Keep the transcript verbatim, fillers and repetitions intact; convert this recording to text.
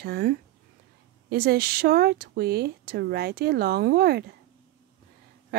Is a short way to write a long word.